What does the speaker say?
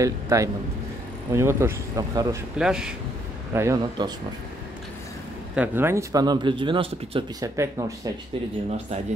Тайман. У него тоже там хороший пляж района Тосмар. Так, звоните по номеру +90 555 064 91.